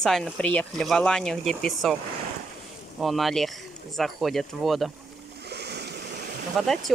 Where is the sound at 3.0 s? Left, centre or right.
Centre.